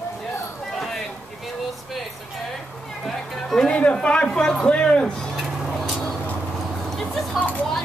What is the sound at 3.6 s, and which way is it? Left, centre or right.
Speech, left.